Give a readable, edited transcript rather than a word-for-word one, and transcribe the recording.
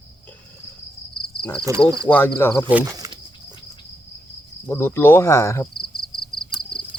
น่าจะโลกว่าอยู่แล้วครับผม บดุดโลหะครับ